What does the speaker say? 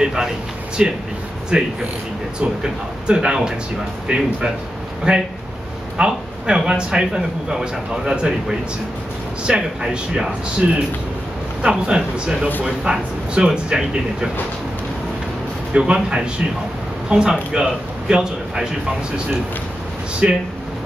以把你见比这一个目的给做得更好。这个答案我很喜欢，给你5分。OK，好，那有关拆分的部分，我想讨论到这里为止。下一个排序啊，是大部分投资人都不会犯，所以我只讲一点点就好。有关排序哈，通常一个标准的排序方式是先。